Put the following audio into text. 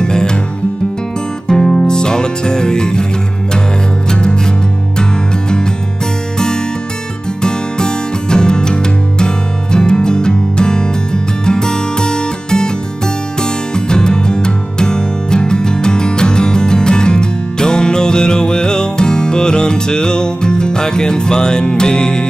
Man, a solitary man. Don't know that I will, but until I can find me.